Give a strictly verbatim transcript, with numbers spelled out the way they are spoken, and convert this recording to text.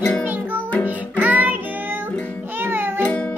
Finger, where are you?